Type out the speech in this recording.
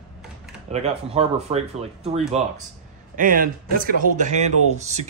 that I got from Harbor Freight for like $3. And that's gonna hold the handle